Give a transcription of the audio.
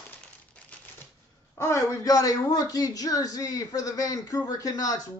All right, we've got a rookie jersey for the Vancouver Canucks,